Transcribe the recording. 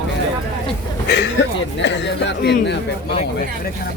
เต้นนะเรียกว่าเต้นนะแบบเมาไหม